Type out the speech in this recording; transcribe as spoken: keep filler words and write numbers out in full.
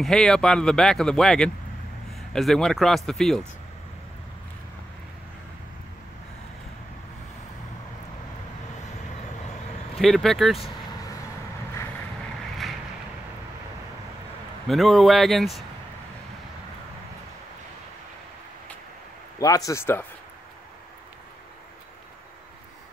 Hay up out of the back of the wagon as they went across the fields. Potato pickers, manure wagons, lots of stuff.